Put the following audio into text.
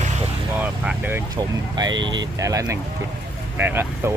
ผมก็พาเดินชมไปแต่ละหนึ่งจุดแต่ละโซ